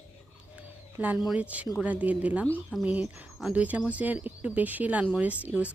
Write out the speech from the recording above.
লাল মরিচ গুঁড়া দিয়ে দিলাম। আমি 2 চামচের একটু বেশি লাল মরিচ ইউজ।